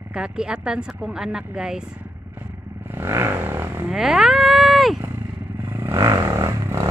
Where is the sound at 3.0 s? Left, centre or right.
Right.